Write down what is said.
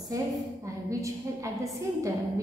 Self and which help at the same time.